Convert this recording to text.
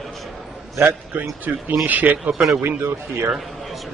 That's going to initiate, open a window here.